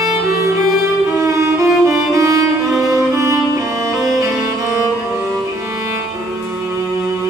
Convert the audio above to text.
(no speech)